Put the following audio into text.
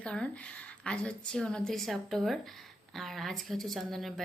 কারণ আজ হচ্ছে 29শে অক্টোবর আর আজকে হচ্ছে চন্দনের।